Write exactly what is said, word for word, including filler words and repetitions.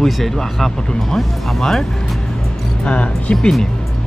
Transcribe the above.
বুজিছে, এইটো আশা ফটো নহয়, আমাৰ শিপিনী।